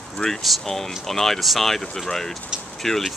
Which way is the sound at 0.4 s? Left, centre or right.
Centre.